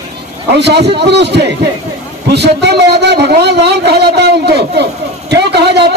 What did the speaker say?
अनुशासित पुरुष थे। पुरुषोत्तम मर्यादा भगवान राम कहा जाता है उनको। क्यों कहा जाता?